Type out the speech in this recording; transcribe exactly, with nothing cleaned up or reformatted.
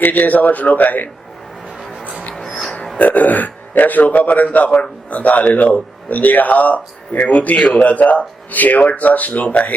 एक्केचाळीसावा श्लोक आहे. या श्लोकापर्यंत आपण आता आलेलो आहोत. म्हणजे हा विभूती योगाचा शेवटचा श्लोक आहे.